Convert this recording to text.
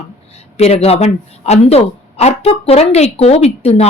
பிறகு அவன், அந்தோ அற்ப குரங்கை கோபித்து